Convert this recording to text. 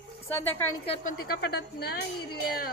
संध्याकाळी कर, पण ते कपाटात ना हिरव्या.